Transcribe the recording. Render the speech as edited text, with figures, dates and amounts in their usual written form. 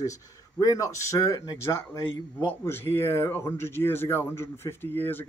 We're not certain exactly what was here 100 years ago, 150 years ago.